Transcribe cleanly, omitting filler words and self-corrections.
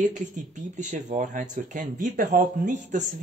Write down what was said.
Wirklich die biblische Wahrheit zu erkennen. Wir behaupten nicht, dass